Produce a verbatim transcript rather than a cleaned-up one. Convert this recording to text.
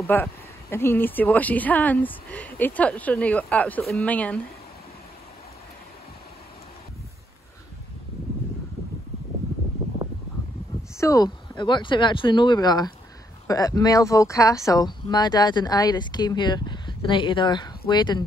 Bit, and he needs to wash his hands. He touched on and he got absolutely minging. So it works out we actually know where we are. We're at Melville Castle. My dad and Iris came here the night of their wedding.